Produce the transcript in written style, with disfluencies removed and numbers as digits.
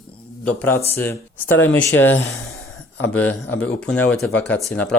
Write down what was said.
Do pracy. Starajmy się, aby upłynęły te wakacje naprawdę.